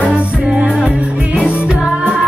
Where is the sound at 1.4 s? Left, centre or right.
Centre.